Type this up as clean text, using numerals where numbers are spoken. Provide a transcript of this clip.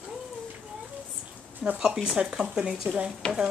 The puppies had company today. They're having